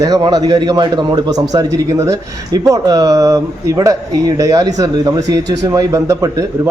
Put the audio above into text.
അദ്ദേഹമാണ് ആധികാരികമായിട്ട് നമ്മോടിപ്പോൾ സംസാരിച്ചിരിക്കുന്നത്. ഇപ്പോൾ ഇവിടെ ഈ ഡയാലിസിസ് സെന്റർ നമ്മൾ CHSയുമായി ബന്ധപ്പെട്ട് ഒരുപാട്.